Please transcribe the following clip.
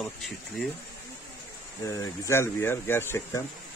Balık çiftliği. Güzel bir yer gerçekten.